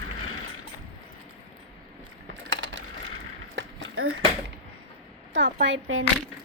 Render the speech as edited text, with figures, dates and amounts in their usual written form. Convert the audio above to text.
เออ ต่อไปเป็น